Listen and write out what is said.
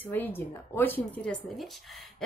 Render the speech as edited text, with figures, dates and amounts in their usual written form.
Воедино. Очень интересная вещь.